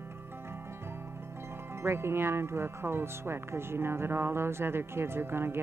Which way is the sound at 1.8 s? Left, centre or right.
Right.